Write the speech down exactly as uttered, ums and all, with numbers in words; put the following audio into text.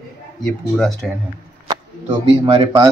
ये पूरा स्ट्रेन है। तो अभी हमारे पास।